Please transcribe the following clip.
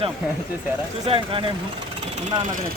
చూసారా? చూసాం కానీ ఉన్నా అన్నది.